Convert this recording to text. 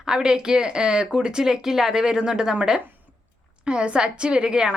അവിടേക്ക് കുടിച്ചിലേക്കില്ലാതെ വരുന്നുണ്ട് നമ്മുടെ സച്ചി വരികയാണ്.